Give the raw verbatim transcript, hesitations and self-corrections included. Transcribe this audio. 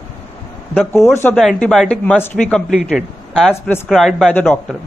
The course of the antibiotic must be completed as prescribed by the doctor.